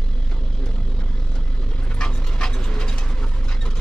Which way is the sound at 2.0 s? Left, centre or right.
Centre.